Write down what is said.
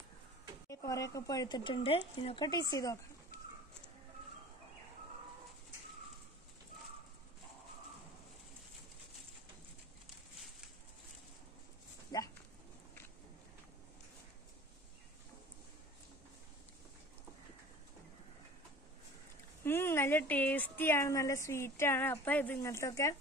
കുറേയൊക്കെ പഴുത്തിട്ടുണ്ട്. ഇതിനൊക്കെ ടേസ്റ്റ് ചെയ്ത് നോക്കാം. നല്ല ടേസ്റ്റിയാണ്, നല്ല സ്വീറ്റാണ്. അപ്പൊ ഇത് ഇങ്ങനത്തെ ഒക്കെ.